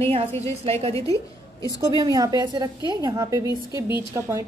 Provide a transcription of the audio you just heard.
यहाँ से जो सिलाई कर दी थी इसको भी हम यहाँ पे ऐसे रख के यहाँ पे भी इसके बीच का पॉइंट।